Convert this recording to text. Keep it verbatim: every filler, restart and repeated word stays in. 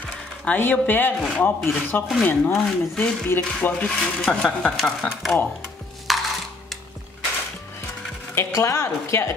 Aí eu pego, ó, Bira, só comendo. Ai, mas é Bira que gosta de tudo. Ó. É claro que,